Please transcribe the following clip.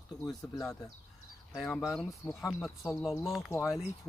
O'zi biladi. Payg'ambarimiz Muhammad sollallohu alayhi.